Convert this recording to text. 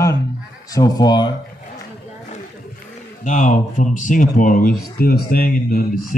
So far. Now from Singapore, we're still staying in the